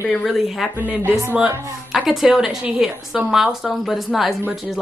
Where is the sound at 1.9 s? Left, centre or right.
Centre.